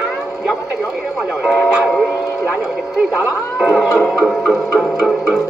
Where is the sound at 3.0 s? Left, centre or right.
Centre.